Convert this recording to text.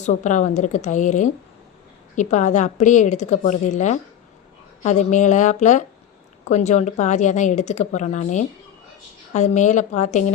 சூப்பராக வந்திருக்கு தயிர். இப்போ அதை அப்படியே எடுத்துக்க போகிறது இல்லை, அது மேலாப்பில் கொஞ்சோண்டு பாதியாக தான் எடுத்துக்க போகிறேன் நான். அது மேலே பார்த்தீங்கன்னா.